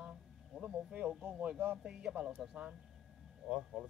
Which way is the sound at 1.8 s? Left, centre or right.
Centre.